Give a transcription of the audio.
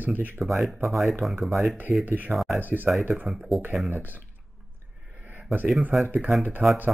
Wesentlich gewaltbereiter und gewalttätiger als die Seite von Pro Chemnitz. Was ebenfalls bekannte Tatsache